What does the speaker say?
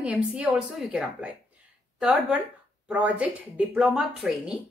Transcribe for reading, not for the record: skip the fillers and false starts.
MCA also you can apply. Third one, project diploma trainee.